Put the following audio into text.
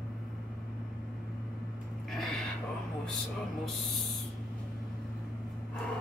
Almost, almost.